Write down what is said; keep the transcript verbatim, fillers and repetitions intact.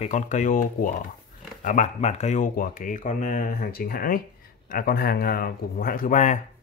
Cái con ca o của à, bản bản ca o của cái con hàng chính hãng ấy, à, con hàng của một hãng thứ ba.